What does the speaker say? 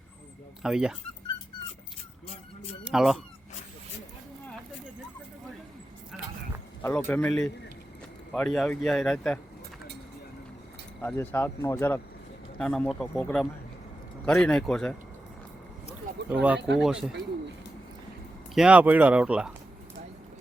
આવી ગયા. હાલો હાલો ફેમિલી, વાડી આવી ગયા છે રાતે. આજે શાકનો જરાક નાના મોટો પ્રોગ્રામ કરી નાખ્યો છે. તો આ કૂવો છે. ક્યાં પડ્યા રોટલા?